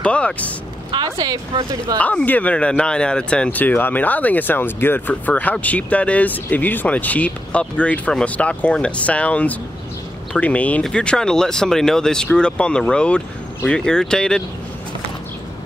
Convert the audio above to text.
Bucks. I say for 30 bucks. I'm giving it a 9 out of 10 too. I mean, I think it sounds good for how cheap that is. If you just want a cheap upgrade from a stock horn that sounds pretty mean. If you're trying to let somebody know they screwed up on the road or you're irritated,